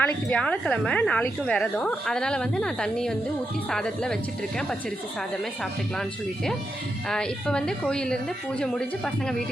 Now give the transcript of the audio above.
நாளைக்கு வியாழக்கிழமை, நாளைக்கும் விரதம். அதனால் வந்து நான் தண்ணி வந்து ஊற்றி சாதத்தில் வச்சிட்ருக்கேன். பச்சரிசி சாதமே சாப்பிட்டுக்கலான்னு சொல்லிட்டு. இப்போ வந்து கோயிலேருந்து பூஜை முடிஞ்சு பசங்க வீட்டுக்கு.